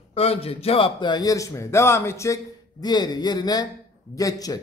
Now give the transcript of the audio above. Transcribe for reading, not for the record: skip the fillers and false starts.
Önce cevaplayan yarışmaya devam edecek. Diğeri yerine geçecek.